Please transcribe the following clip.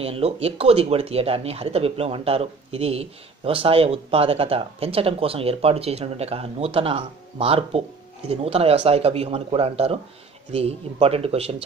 సమయంలో ఎక్కువ దిగుబడి తీయడాన్ని హరిత విప్లవం అంటారు. ఇది వ్యవసాయ ఉత్పాదకత పెంచడం కోసం ఏర్పాటు చేసినటువంటి ఒక నూతన మార్పు. ఇది నూతన వ్యవసాయక వ్యూహం అని కూడా అంటారు. ఇది ఇంపార్టెంట్ క్వశ్చన్.